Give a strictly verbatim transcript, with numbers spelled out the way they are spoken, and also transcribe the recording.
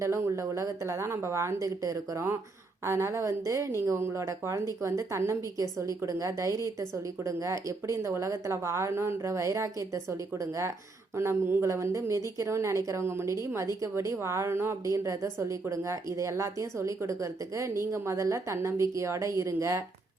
உள்ள உலகத்தில் தான் நம்ம வாழ்ந்துக்கிட்டு இருக்கிறோம். அதனால் வந்து நீங்கள் உங்களோட குழந்தைக்கு வந்து தன்னம்பிக்கையை சொல்லிக் கொடுங்க, தைரியத்தை சொல்லிக் கொடுங்க, எப்படி இந்த உலகத்தில் வாழணுன்ற வைராக்கியத்தை சொல்லிக் கொடுங்க. நம் உங்களை வந்து மிதிக்கிறோம்னு நினைக்கிறவங்க முன்னாடி மதிக்கபடி வாழணும் அப்படின்றத சொல்லிக் கொடுங்க. இது எல்லாத்தையும் சொல்லிக் கொடுக்கறதுக்கு நீங்கள் முதல்ல தன்னம்பிக்கையோடு இருங்க.